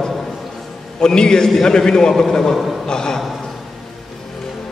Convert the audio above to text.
On New Year's Day, how many of you know what I'm talking about? Aha.